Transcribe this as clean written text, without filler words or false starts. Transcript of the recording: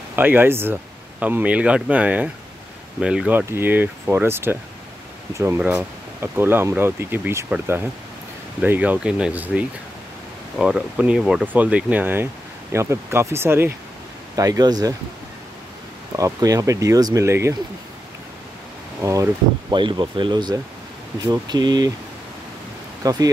Hi guys, हम मेलघाट में आए हैं। मेलघाट ये फॉरेस्ट है जो अकोला अमरावती के बीच पड़ता है, दहीगांव के नज़दीक। और अपन ये वाटरफॉल देखने आए हैं। यहाँ पे काफ़ी सारे टाइगर्स हैं, आपको यहाँ पे डियर्स मिलेंगे और वाइल्ड बफेलोज है जो कि काफ़ी।